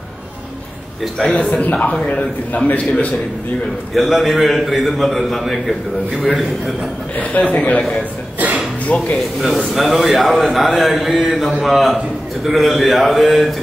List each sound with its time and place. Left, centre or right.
1.2 s a man's voice: left
3.9 s a man's voice: centre
6.2 s a man's voice: centre
7.5 s a man's voice: left
8.8 s speech: left
9.4 s a man's voice: centre